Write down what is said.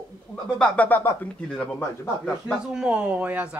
Baphi ngidile nabo manje? Baphi? Yehlisa umoya.